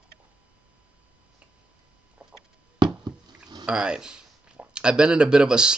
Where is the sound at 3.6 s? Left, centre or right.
Centre.